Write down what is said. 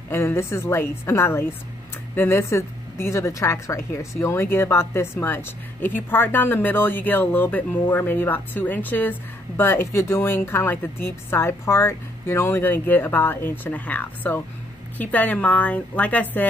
And then this is lace, not lace. Then these are the tracks right here. So you only get about this much. If you part down the middle, you get a little bit more, maybe about 2 inches. But if you're doing kind of like the deep side part, you're only going to get about an inch and a half. So keep that in mind. Like I said,